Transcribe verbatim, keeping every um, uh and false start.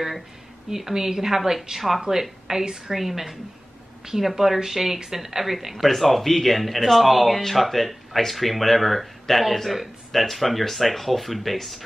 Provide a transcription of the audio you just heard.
You, I mean, you can have like chocolate ice cream and peanut butter shakes and everything. But it's all vegan and it's, it's all, all vegan. Chocolate, ice cream, whatever. That Whole is Foods. That's from your site, whole food based.